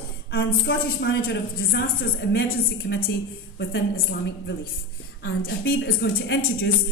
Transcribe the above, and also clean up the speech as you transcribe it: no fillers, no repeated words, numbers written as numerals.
And Scottish Manager of the Disasters Emergency Committee within Islamic Relief. And Habeeb is going to introduce